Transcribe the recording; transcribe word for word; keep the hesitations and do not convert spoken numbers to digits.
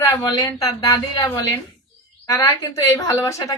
বলেন, তার দাদিরা বলেন, তারা কিন্তু এই ভালোবাসাটা।